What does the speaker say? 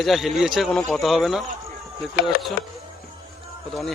যা হেলিয়েছে কোনো কথা হবে না, দেখতে পাচ্ছ। অনেক।